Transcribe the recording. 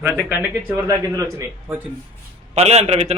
ప్రతి కండికి చివరి దాకా గింజలు వచ్చినాయి. వచ్చింది. పర్లేదంటారా విత్తనం?